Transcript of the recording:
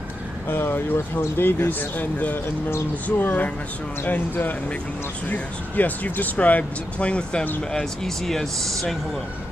Your wife Helen Davies, and Marilyn Mazur. And Mikkel Nordsø, yes. Yes, you've described playing with them as easy as saying hello.